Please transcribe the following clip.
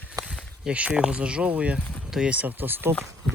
Якщо його зажовує, то є автостоп.